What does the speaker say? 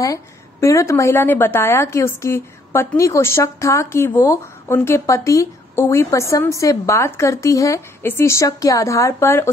पीड़ित महिला ने बताया कि उसकी पत्नी को शक था कि वो उनके पति उवी पसम से बात करती है। इसी शक के आधार पर।